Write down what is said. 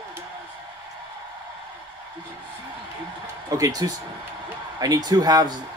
Okay, two. I need two halves.